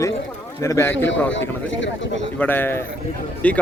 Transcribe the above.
ഇതിന്റെ ബാക്കിൽ പ്രവർത്തിക്കുന്നത്. ഇവിടെ ഈ.